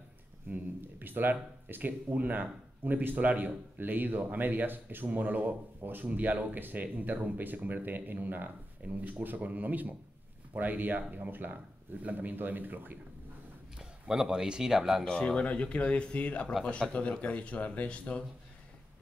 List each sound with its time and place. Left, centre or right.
0.5 s speech: right
13.7 s speech: centre
15.0 s speech: centre